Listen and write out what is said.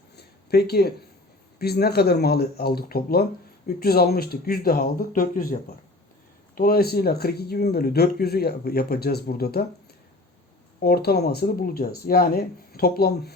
Peki biz ne kadar mal aldık toplam? 300 almıştık. 100 daha aldık. 400 yapar. Dolayısıyla 42.000 bölü 400'ü yapacağız burada da. Ortalamasını bulacağız. Yani toplam.